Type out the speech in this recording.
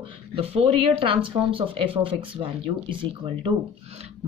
The Fourier transforms of f of x value is equal to